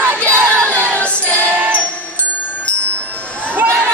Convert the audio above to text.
I get a little scared. When